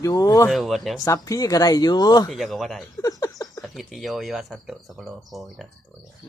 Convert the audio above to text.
อยู่ เออ บวชหยัง สัพพีก็ได้อยู่ สัพพีเจ้าก็ว่าได้ สัพพีติโยวิวัชชันตุ สัพพะโรโควินัสสตุเนี่ย